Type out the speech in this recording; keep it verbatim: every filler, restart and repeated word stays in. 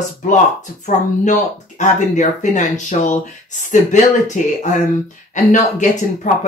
Blocked from not having their financial stability um, and not getting proper.